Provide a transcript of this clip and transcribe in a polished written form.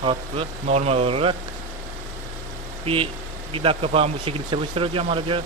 Attı normal olarak. Bir dakika falan bu şekilde çalıştıracağım aracı.